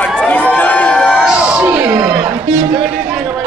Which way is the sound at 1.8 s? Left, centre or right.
Right.